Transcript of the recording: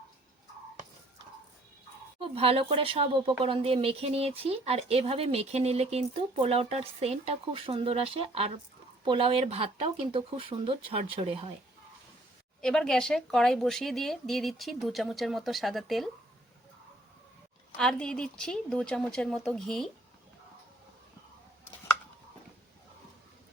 খুব ভালো করে সব উপকরণ দিয়ে মেখে নিয়েছি। আর এভাবে মেখে নিলে কিন্তু পোলাওটার সেন্টটা খুব সুন্দর আসে আর পোলাওয়ের ভাতটাও কিন্তু খুব সুন্দর ঝরঝরে হয়। এবার গ্যাসে কড়াই বসিয়ে দিয়ে দিয়ে দিচ্ছি 2 চামচের মতো সাদা তেল আর দিয়ে দিচ্ছি 2 চামচের মতো ঘি।